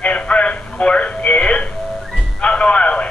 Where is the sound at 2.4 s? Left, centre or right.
Left.